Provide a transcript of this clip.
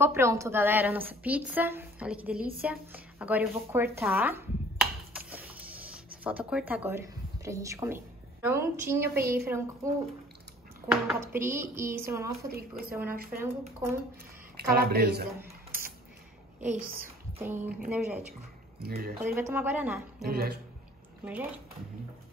Ficou pronto, galera, a nossa pizza. Olha que delícia. Agora eu vou cortar. Só falta cortar agora pra gente comer. Prontinho, eu peguei frango com catupiry e estrogonofe. Rodrigo pegou estrogonofe de frango com calabresa. É isso. Tem energético. Energético. Rodrigo vai tomar guaraná, né? Energético. Energético? Uhum.